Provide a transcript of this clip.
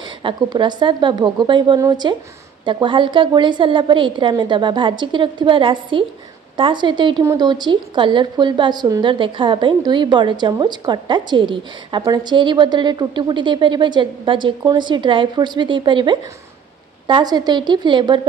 ଆକୁ ପ୍ରସାଦ ବା ଭୋଗ ପାଇଁ ବନାଉଛେ। ତାକୁ ହାଲକା ଗୋଳେଇ ସାରିଲା ପରେ ଏଇଥିରେ ଆମେ ଦେବା ଭାଜିକି ରଖିଥିବା ରାଶି। ତା ସହିତ ଏଇଠି ମୁଁ ଦେଉଛି କଲରଫୁଲ୍ ବା ସୁନ୍ଦର ଦେଖାହେବା ପାଇଁ 2 ବଡ଼ ଚାମଚ କଟା ଚେରି। ଆପଣ ଚେରି ବଦଳରେ ଟୁଟି ଫୁଟି ଦେଇପାରିବେ ବା ଯେକୌଣସି ଡ୍ରାଏ ଫ୍ରୁଟ୍ସ ବି ଦେଇପାରିବେ। ତା ସହିତ ଏଇଠି ଫ୍ଲେଭର୍।